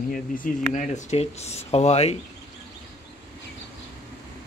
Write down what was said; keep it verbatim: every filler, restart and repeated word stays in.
Here, this is United States, Hawaii.